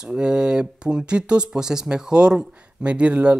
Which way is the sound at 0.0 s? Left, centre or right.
Centre.